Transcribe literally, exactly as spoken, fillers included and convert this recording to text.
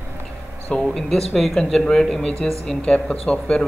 So in this way you can generate images in CapCut software.